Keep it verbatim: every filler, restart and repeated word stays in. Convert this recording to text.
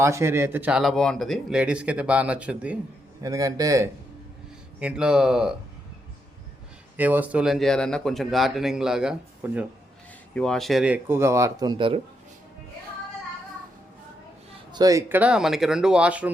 Wash area అయితే చాలా బాగుంటుంది. లేడీస్కి అయితే బాగా నచ్చుద్ది. ఎందుకంటే ఇంట్లో ఏ వస్తువులు ఏం చేయాలన్నా కొంచెం గార్డెనింగ్ లాగా కొంచెం ఈ వాష్ ఏరియా ఎక్కువగా వాడుతుంటారు. సో ఇక్కడ మనకి రెండు వాష్రూమ్స్.